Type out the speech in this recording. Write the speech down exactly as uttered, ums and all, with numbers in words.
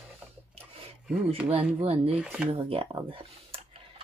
Ouh, je vois à nouveau un œil qui me regarde.